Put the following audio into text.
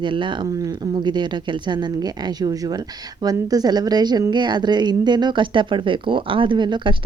ಇದೆಲ್ಲ ಮುಗಿದೆ ಇರೋ ಕೆಲಸ ನನಗೆ ಆ್ಯಸ್ ಯೂಶುವಲ್. ಒಂದು ಸೆಲೆಬ್ರೇಷನ್ಗೆ ಆದರೆ ಹಿಂದೆನೂ ಕಷ್ಟಪಡಬೇಕು, ಆದಮೇಲೂ ಕಷ್ಟ.